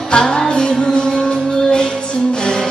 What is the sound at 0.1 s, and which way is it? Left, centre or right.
Music, left.